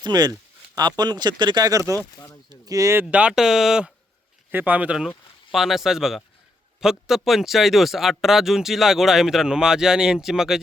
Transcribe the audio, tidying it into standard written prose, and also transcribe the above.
मिळेल. आपण शेतकरी काय करतो की दाट हे पहा मित्रांनो, पानाची साईज बघा. फक्त 45 दिवस, 18 जूनची लागवड आहे मित्रांनो. माझी आणि ह्यांची मकाची.